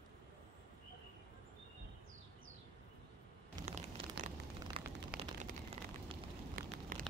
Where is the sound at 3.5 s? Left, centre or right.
Centre.